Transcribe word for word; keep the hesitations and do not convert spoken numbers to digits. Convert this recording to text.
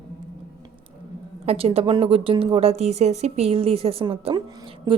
ఆ చింతపండు గుజ్జుని కూడా తీసేసి, పీల్ తీసేసి మొత్తం.